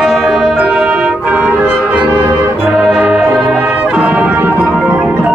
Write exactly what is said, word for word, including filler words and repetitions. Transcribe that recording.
(no speech)